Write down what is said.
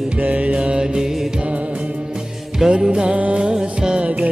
दया निधान, करुणा सागर।